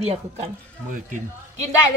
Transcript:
เดียวคือกัน มือกิน กินได้